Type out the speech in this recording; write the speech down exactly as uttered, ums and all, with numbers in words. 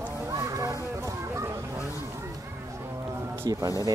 Keeperen.